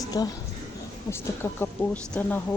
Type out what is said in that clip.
Ось така капуста на.